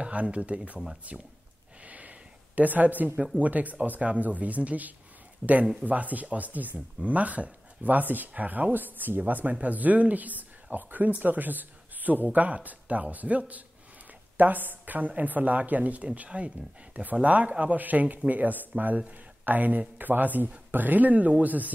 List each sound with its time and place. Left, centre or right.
0.0 s speech: right
1.8 s a sound: right
3.3 s speech: right
5.4 s speech: centre
5.8 s speech: right